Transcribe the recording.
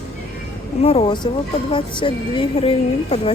Морозиво по 22 гривні, по